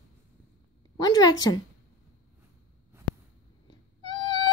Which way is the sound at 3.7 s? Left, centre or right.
Centre.